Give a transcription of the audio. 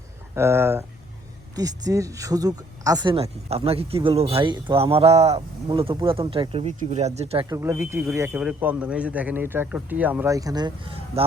কিস্তির সুযোগ আছে নাকি? আপনাকে কি বলবো ভাই, তো আমরা মূলত পুরাতন ট্র্যাক্টর বিক্রি করি, আর যে ট্র্যাক্টরগুলো বিক্রি করি একেবারে কম দামে। এই যে দেখেন, এই ট্র্যাক্টরটি আমরা এখানে দাম